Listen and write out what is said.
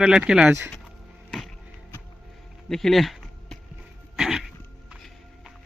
लटकेला आज. देखील.